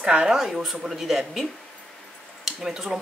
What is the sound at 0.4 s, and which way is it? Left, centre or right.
Speech, centre.